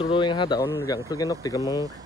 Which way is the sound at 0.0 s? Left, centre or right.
Centre.